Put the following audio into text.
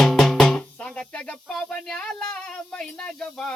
सांगा त्या ग पावण्याला मैना गवा.